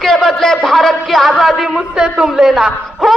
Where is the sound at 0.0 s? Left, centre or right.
Centre.